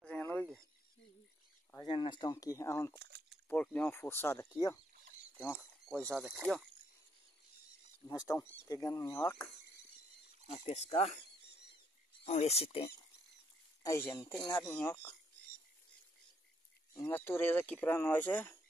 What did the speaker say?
Fazendo, olha. Olha, nós estamos aqui, onde o porco deu uma fuçada aqui, ó. Tem uma coisada aqui, ó. Nós estamos pegando minhoca. Vamos pescar. Vamos ver se tem. Aí, gente, não tem nada de minhoca. A natureza aqui pra nós é.